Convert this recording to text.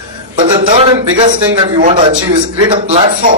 But the third and biggest thing that we want to achieve is create a platform.